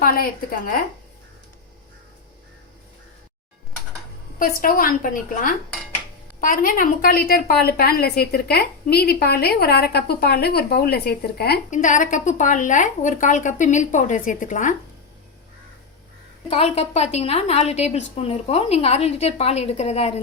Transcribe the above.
பாலாக எடுத்துக்கோங்க. இப்போ ஸ்டவ் ஆன் பண்ணிக்கலாம். பாருங்க, நான் 3/4 லிட்டர் பால் பேனில் சேர்த்துருக்கேன். மீதி பால் ஒரு அரை கப்பு பால் ஒரு பவுலில் சேர்த்துருக்கேன். இந்த அரை கப்பு பாலில் ஒரு 1/4 cup milk powder சேர்த்துக்கலாம். 1/4 கப் பார்த்தீங்கன்னா 4 டேபிள் ஸ்பூன் இருக்கும். நீங்கள் அரை லிட்டர் பால் எடுக்கிறதா.